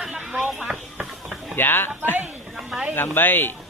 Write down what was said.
Dạ. Làm bi.